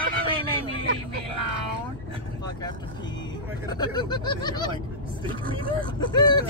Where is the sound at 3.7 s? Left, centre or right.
Centre.